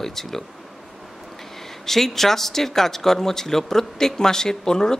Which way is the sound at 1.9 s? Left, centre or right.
Centre.